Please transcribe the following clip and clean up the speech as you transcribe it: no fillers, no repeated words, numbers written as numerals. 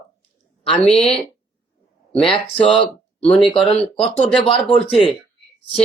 আমি ম্যাক্স মনে করেন কত দেবার বলছে।